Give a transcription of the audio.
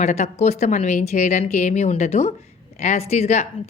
తక్కువ వస్తే మనం ఏం చేయడానికి ఏమీ ఉండదు. యాస్టీజ్గా.